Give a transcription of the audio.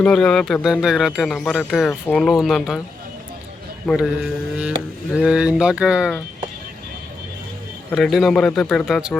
ఉన్నారు కదా, పెద్ద ఆయన దగ్గర అయితే నంబర్ అయితే ఫోన్లో ఉందంట. మరి ఇందాక రెడ్డి నెంబర్ అయితే పెడతా చూడండి.